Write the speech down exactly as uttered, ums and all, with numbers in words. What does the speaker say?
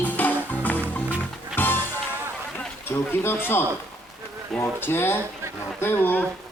Kciuki do przodu. Łokcie do tyłu.